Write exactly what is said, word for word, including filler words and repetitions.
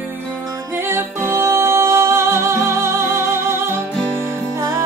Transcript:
Beautiful.